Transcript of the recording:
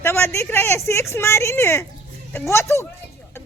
તમારા દીકરાએ સિક્સ મારીને ગોથું.